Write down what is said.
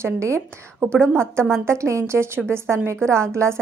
ఇప్పుడు మొత్తం అంతా క్లీన్ చేసి చూపిస్తాను మీకు. రాగి గ్లాస్.